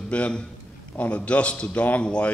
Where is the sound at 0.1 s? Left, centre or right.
Left.